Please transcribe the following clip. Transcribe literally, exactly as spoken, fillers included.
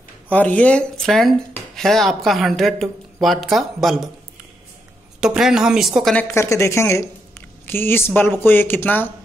और ये फ्रेंड है आपका हंड्रेड वाट का बल्ब। तो फ्रेंड हम इसको कनेक्ट करके देखेंगे कि इस बल्ब को ये कितना।